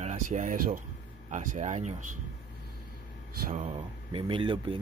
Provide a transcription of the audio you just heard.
Hacía eso hace años. So, mi humilde opinión.